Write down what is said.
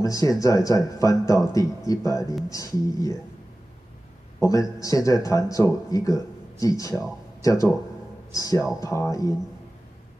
我们现在再翻到第107页，我们现在弹奏一个技巧，叫做小爬音。